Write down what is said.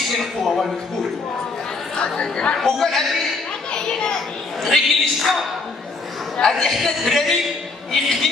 Lquwwa, wa lmekbul. Ukan hati ɣikelli sna, hati ḥtta ddrari iqdimen